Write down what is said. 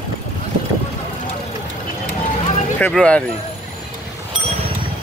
February.